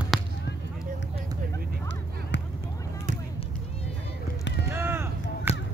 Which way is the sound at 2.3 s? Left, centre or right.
Left.